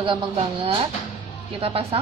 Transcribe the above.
Gampang banget. Kita pasang.